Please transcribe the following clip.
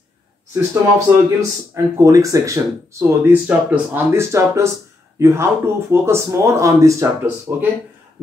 System of circles and conic section. So these chapters, on these chapters, you have to focus more on these chapters. Okay.